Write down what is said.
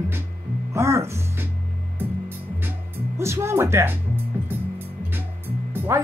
earth? What's wrong with that? Why